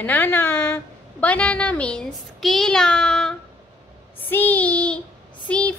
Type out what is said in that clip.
Banana. Banana means kela. C. C.